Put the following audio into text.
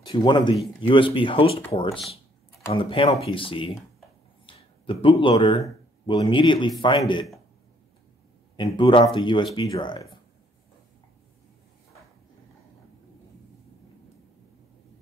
To one of the USB host ports on the PanelPC, the bootloader will immediately find it and boot off the USB drive.